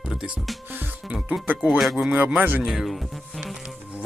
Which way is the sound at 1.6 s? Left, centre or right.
Centre.